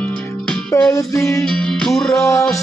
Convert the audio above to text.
Perdí tu rastro.